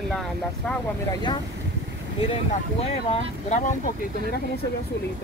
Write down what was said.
Las aguas, mira allá. Miren la cueva, graba un poquito, mira cómo se ve azulito.